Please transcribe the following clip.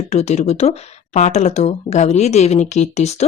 చుట్టూ తిరుగుతూ పాటలతో గౌరీదేవిని కీర్తిస్తూ.